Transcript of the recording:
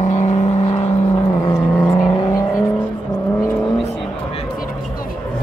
(no speech)